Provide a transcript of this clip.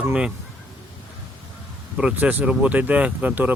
Ми процес роботи йде, контора.